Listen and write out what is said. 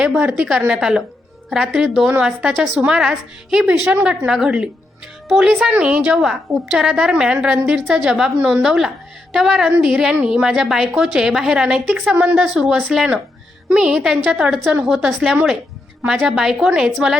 भरती करण्यात आलं. रात्री 2 वाजताच्या सुमारास ही भीषण घटना घडली. पोलिसांनी जेव्हा उपचारादरम्यान रणधीरचा जबाब नोंदवला, तेव्हा रणधीर यांनी माझ्या बायकोचे बाहेर अनैतिक संबंध सुरू असल्यानं मी त्यांच्यात अडचण होत असल्यामुळे माझ्या बायकोनेच मला